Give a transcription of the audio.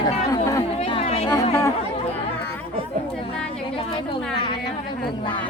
อยากจะไปเบิ่งหลานนะคะไปเบิ่งหลาน